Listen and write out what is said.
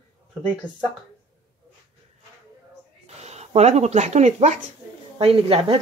بدا يتلصق. Voilà كيما تلاحظوني طبعت، غادي نقلع بهاد.